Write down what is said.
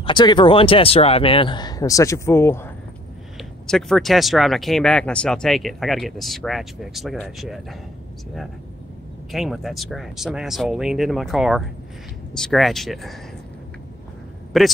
I took it for one test drive, man. I was such a fool. Took it for a test drive and I came back and I said, I'll take it. I got to get this scratch fixed. Look at that shit. See that? It came with that scratch. Some asshole leaned into my car and scratched it. But it's